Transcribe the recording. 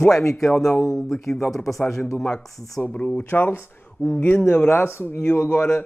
Polémica ou não daqui da ultrapassagem do Max sobre o Charles. Um grande abraço e eu agora.